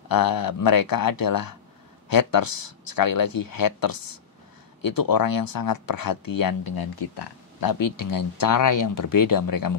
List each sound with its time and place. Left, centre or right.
0.1 s speech: left